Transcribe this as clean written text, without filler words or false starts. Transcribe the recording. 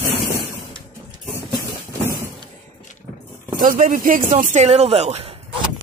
Those baby pigs don't stay little though.